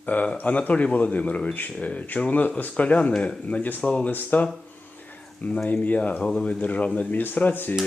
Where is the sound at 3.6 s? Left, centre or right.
Left.